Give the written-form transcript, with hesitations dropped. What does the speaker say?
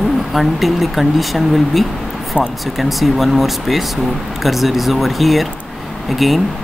Until the condition will be false. You can see one more space, so cursor is over here again.